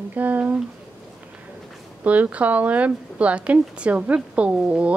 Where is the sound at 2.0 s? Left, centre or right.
Centre.